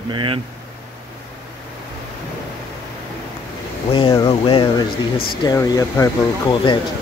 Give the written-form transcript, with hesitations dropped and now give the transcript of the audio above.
Man. Where, oh where is the Hysteria Purple Corvette?